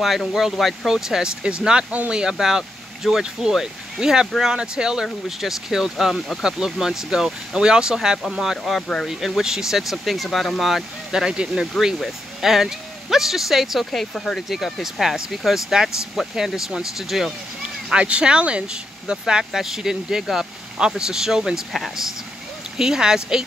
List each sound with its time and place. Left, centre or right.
0.0 s speech: centre
5.0 s speech: centre
17.9 s speech: right
21.7 s speech: centre
22.8 s speech: centre